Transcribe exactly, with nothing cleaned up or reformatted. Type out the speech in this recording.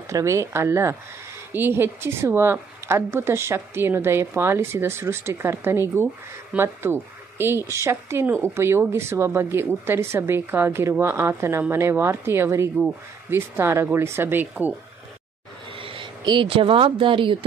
ಮಾತ್ರವೇ ಅಲ್ಲ, ಈ ಹೆಚ್ಚಿಸುವ ಅದ್ಭುತ ಶಕ್ತಿಯನ್ನು ದಯಪಾಲಿಸಿದ ಸೃಷ್ಟಿಕರ್ತನಿಗೂ ಮತ್ತು ಈ ಶಕ್ತಿಯನ್ನು ಉಪಯೋಗಿಸುವ ಬಗ್ಗೆ ಉತ್ತರಿಸಬೇಕಾಗಿರುವ ಆತನ ಮನೆವಾರ್ತೆಯವರಿಗೂ ವಿಸ್ತಾರಗೊಳಿಸಬೇಕು. ಈ ಜವಾಬ್ದಾರಿಯುತ.